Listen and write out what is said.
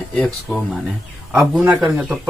X को माने हैं। अब गुना करेंगे तो।